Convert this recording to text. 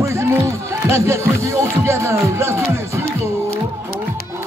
Crazy move. Let's get crazy all together. Let's do this. Here we go.